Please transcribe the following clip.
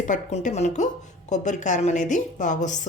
పట్టుకుంటే మనకు కొబ్బరి కారం అనేది బాగా వస్తుంది.